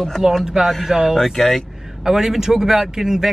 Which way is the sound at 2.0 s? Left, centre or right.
Centre.